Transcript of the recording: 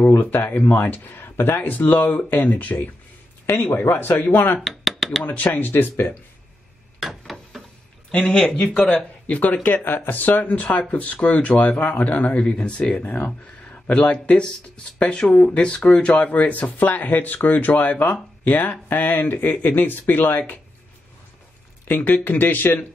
All of that in mind. But that is low energy. Anyway, right, so you wanna change this bit. In here, you've got to get a certain type of screwdriver. I don't know if you can see it now, but like this screwdriver, it's a flathead screwdriver, yeah, and it needs to be like in good condition.